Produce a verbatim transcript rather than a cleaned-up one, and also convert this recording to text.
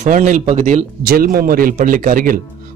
ஃபர்னில் பகுதியில் gel memorial பள்ளிக்கு அருகில்.